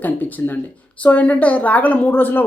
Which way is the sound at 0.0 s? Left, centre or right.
Left.